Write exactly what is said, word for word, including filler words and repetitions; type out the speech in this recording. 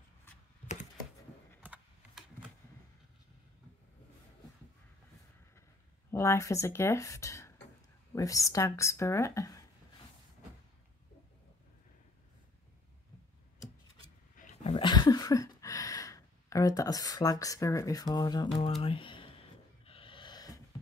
Life is a Gift with Stag Spirit. I read, I read that as Flag Spirit before, I don't know why.